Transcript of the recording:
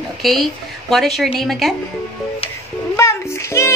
Okay? What is your name again? Bobski.